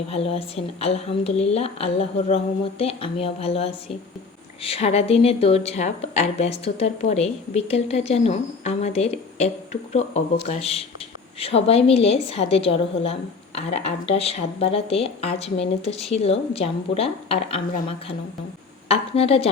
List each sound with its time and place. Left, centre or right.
0.1 s a woman's voice: left